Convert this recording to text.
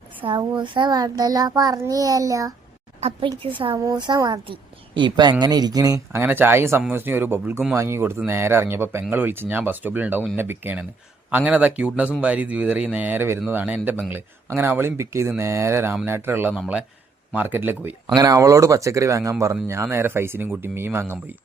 സമൂസ വേണ്ടല്ലോ പറഞ്ഞല്ലോ, അപ്പൊ എനിക്ക് സമൂസ മതി. ഇപ്പം എങ്ങനെ ഇരിക്കണ്? അങ്ങനെ ചായയും സമൂസയും ഒരു ബബിൾക്കും വാങ്ങി കൊടുത്ത് നേരെ ഇറങ്ങിയപ്പോൾ പെങ്ങൾ വിളിച്ച് ഞാൻ ബസ് സ്റ്റോപ്പിലുണ്ടാവും, എന്നെ പിക്ക് ചെയ്യണമെന്ന്. അങ്ങനെ അതാ ക്യൂട്ട്നെസ്സും വാരി വിതറി നേരെ വരുന്നതാണ് എന്റെ പെങ്ങള്. അങ്ങനെ അവളെയും പിക്ക് ചെയ്ത് നേരെ രാമനാട്ടിലുള്ള നമ്മളെ മാർക്കറ്റിലേക്ക് പോയി. അങ്ങനെ അവളോട് പച്ചക്കറി വാങ്ങാൻ പറഞ്ഞ് ഞാൻ നേരെ ഫൈസിനും കൂട്ടി മീൻ വാങ്ങാൻ പോയി.